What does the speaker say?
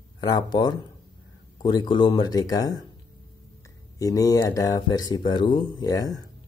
Rapor Kurikulum Merdeka. Ini ada versi baru ya.